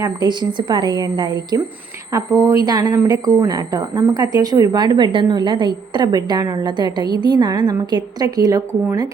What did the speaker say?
Updations പറയേണ്ടായിരിക്കും. അപ്പോൾ ഇതാണ് നമ്മുടെ കൂണ് കേട്ടോ. നമുക്ക് അത്യാവശ്യം ഒരുപാട് ബെഡൊന്നുമില്ല, അത് ഇത്ര ബെഡാണുള്ളത് കേട്ടോ. ഇതിൽ നിന്നാണ് നമുക്ക് എത്ര കിലോ കൂണ്